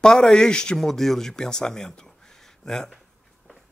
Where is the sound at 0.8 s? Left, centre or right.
Centre.